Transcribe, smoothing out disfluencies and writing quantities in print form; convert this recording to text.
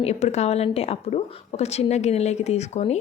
ఎప్పుడు కావాలంటే అప్పుడు ఒక చిన్న గిన్నెలోకి తీసుకొని.